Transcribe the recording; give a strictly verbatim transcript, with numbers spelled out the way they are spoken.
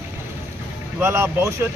ఇవాళ భవిష్యత్.